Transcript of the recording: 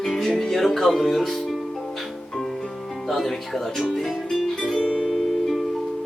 Şimdi yarım kaldırıyoruz. Daha deminki kadar çok değil.